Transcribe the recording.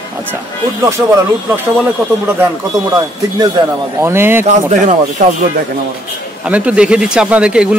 আচ্ছা, উট নকশা বলেন, উট নকশা বলে কত মোটা দেন, কত মোটা থিকনেস দেন আমাদের, অনেক কাজ দেখেন আমাদের কাজগুলো দেখেন আমরা। আমি একটু দেখে দিচ্ছি আপনাদেরকে। এগুলো।